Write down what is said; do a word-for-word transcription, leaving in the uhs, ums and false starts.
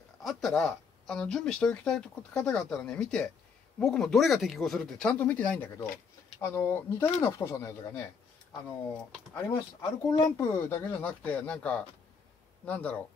あったら、あの準備しておきたい方があったらね、見て、僕もどれが適合するってちゃんと見てないんだけど、あの似たような太さのやつがね、あのあります。アルコールランプだけじゃなくて、なんか、なんだろう。